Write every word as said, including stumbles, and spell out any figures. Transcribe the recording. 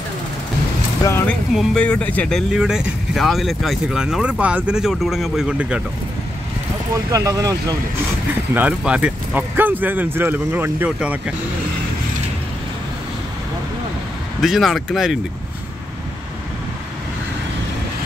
ഇതാണ് മുംബൈയുടെ ഛെ, ഡൽഹിയുടെ രാവിലെ കാഴ്ചകളാണ്. നമ്മളൊരു പാലത്തിന്റെ ചോട്ട് കൂടെ അങ്ങ് പോയിക്കൊണ്ട് കേട്ടോ. കണ്ടാൽ തന്നെ മനസ്സിലാവില്ലേ? എന്നാലും പറയാം, ഒക്കെ മനസ്സിലാ- മനസ്സിലാവില്ല നിങ്ങൾ വണ്ടി ഓട്ടാന്നൊക്കെ. ഇത് നടക്കണ കാര്യമുണ്ട്.